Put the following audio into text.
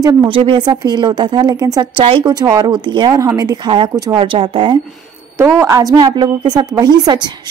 जब मुझे भी ऐसा फील होता था, लेकिन सच्चाई कुछ और होती है और हमें दिखाया कुछ और जाता है। तो आज मैं आप लोगों के साथ वही सच।